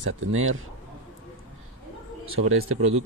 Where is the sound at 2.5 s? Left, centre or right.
Right.